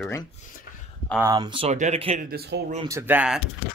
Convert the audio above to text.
So I dedicated this whole room to that.